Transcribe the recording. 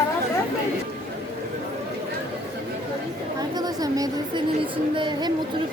Arkadaşlar, medresenin içinde hem oturup